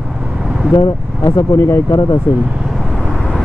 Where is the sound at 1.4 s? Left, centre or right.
Left.